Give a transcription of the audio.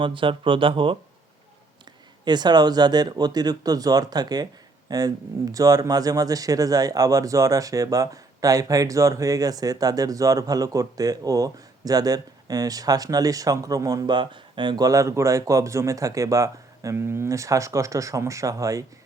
মজ্জার প্রদাহ। এছাড়াও যাদের অতিরিক্ত জ্বর থাকে, জ্বর মাঝে মাঝে সেরে যায় আবার জ্বর আসে বা টাইফয়েড জ্বর হয়ে গেছে, তাদের জ্বর ভালো করতে ও যাদের শ্বাসনালীর সংক্রমণ বা গলার গোড়ায় কফ জমে থাকে বা শ্বাসকষ্ট সমস্যা হয়।